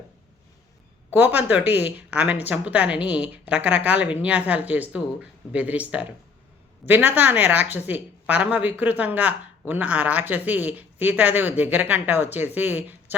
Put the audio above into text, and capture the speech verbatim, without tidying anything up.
కోపంతో ఆమెను చంపుతానని రకరకాల విన్యాసాలు చేస్తూ బెదిరిస్తారు. వినత అనే రాక్షసి, పరమ వికృతంగా ఉన్న ఆ రాక్షసి సీతాదేవి దగ్గర కంట వచ్చేసి.